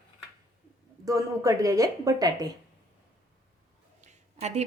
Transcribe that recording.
2 उकडलेले बटाटे. आधी.